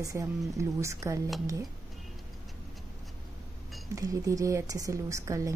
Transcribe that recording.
से हम लूज़ कर लेंगे, धीरे धीरे अच्छे से लूज़ कर लेंगे।